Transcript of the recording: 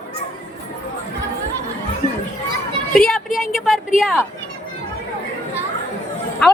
பிரியா, பிரியா, இங்க பாரு பிரியா.